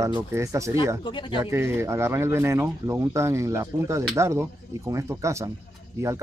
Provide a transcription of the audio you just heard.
Lo que es cacería, ya que agarran el veneno, lo untan en la punta del dardo y con esto cazan. Y al